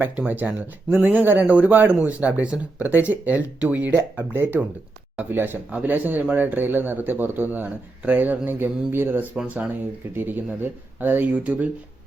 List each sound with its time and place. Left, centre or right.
0.0 s speech: right